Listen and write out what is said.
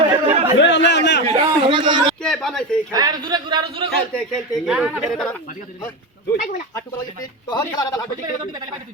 কে বানাইছে এই খেলা? খেলতে খেলতে।